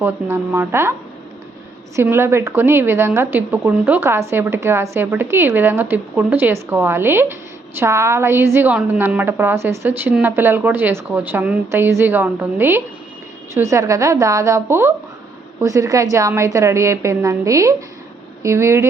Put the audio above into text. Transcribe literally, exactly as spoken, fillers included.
పోతుందన్నమాట. సిమ్లో పెట్టుకుని ఈ విధంగా తిప్పుకుంటూ కాసేపటికి కాసేపటికి ఈ విధంగా తిప్పుకుంటూ చేసుకోవాలి. చాలా ఈజీగా ఉంటుందన్నమాట ప్రాసెస్. చిన్న పిల్లలు కూడా చేసుకోవచ్చు, అంత ఈజీగా ఉంటుంది. చూసారు కదా, దాదాపు ఉసిరికాయ జామ్ అయితే రెడీ అయిపోయిందండి. ఈ వీడియో.